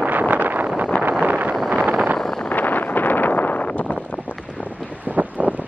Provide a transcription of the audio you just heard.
(no speech)